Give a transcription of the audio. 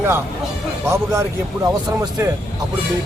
బాబు గారికి ఎప్పుడు అవసరం వస్తే అప్పుడు మీ